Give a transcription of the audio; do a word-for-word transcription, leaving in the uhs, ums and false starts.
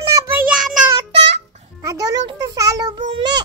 Na ba yan nato? Padulong ta sa lubong mi.